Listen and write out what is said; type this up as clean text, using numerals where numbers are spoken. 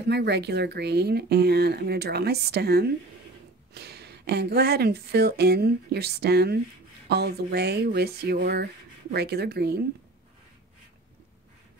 My regular green, and I'm going to draw my stem, and go ahead and fill in your stem all the way with your regular green.